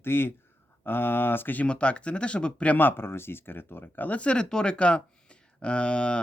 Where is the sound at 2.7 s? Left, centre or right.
Left.